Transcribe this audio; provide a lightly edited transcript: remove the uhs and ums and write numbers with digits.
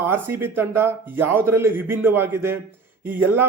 RCB ತಂಡ ಯಾವುದರಲ್ಲಿ ವಿಭಿನ್ನವಾಗಿದೆ, ಈ ಎಲ್ಲ.